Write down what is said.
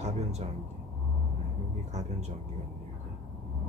가변 저항기. 네, 여기 가변 저항기가 있네요. 여기.